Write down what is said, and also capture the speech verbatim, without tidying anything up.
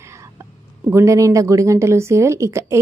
గుండె నిండా గుడిగంటలు సీరియల్ ఇక.